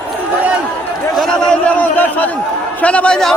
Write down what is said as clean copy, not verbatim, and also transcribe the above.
সেনাবাহিনী আমাদের স্বাধীন সেনাবাহিনী।